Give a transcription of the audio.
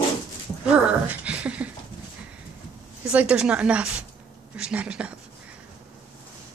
He's like, there's not enough. There's not enough.